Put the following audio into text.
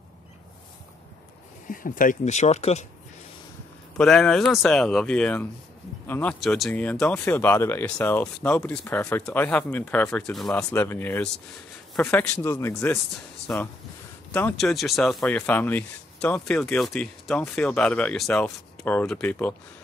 I'm taking the shortcut. But anyway, I just want to say I love you and I'm not judging you, and don't feel bad about yourself. Nobody's perfect. I haven't been perfect in the last 11 years. Perfection doesn't exist. So don't judge yourself or your family. Don't feel guilty. Don't feel bad about yourself or other people.